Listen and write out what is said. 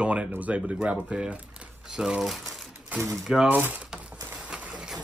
On it and was able to grab a pair. So here you go.